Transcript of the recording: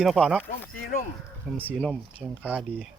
เนาะพ่อเนาะ นมสีนม นมสีนมแข้งขาดี